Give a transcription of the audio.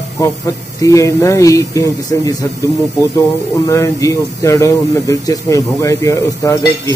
خوف ٿي ۽ نه ئي ڪنهن قسم جو صدمو پهتو. ان جي ابتڙ ان دلچسپ ۽ ڀوڳائتي استاد جي.